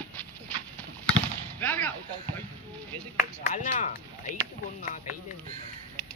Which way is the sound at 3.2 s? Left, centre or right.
Left.